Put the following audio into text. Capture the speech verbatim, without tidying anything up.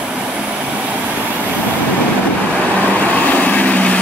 (no speech)